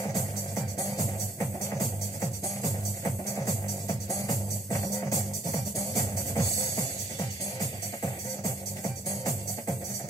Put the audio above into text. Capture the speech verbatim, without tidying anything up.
(no speech)